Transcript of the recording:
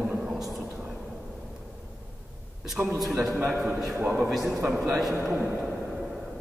Auszutreiben. Es kommt uns vielleicht merkwürdig vor, aber wir sind beim gleichen Punkt.